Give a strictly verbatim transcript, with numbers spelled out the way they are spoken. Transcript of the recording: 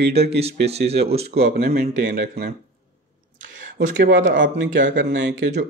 Feeder की spaces है उसको आपने मेंटेन रखना है। उसके बाद आपने क्या करना है कि जो।